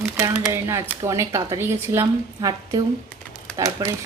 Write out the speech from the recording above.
কেন জানি না আজকে অনেক তাড়াতাড়ি গেছিলাম হাঁটতেও, তারপরে।